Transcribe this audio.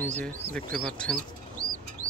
এই যে দেখতে পাচ্ছেন।